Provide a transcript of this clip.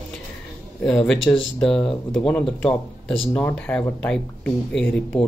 Which is the one on the top does not have a type 2A report.